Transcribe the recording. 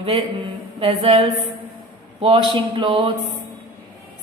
vessels, washing clothes.